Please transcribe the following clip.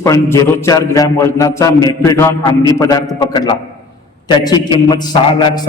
.04 gram वजनाचा mephedrone अंमली पदार्थ पकडला. त्याची किंमत 6 लाख.